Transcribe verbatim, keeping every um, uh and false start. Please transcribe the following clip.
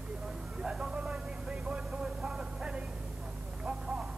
And number ninety-three going through is Thomas Kenny for Cork.